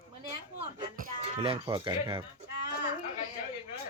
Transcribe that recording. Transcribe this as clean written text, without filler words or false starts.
มื้อแลงพ้อกันจ้า มื้อแลงพ้อกันครับ จ้า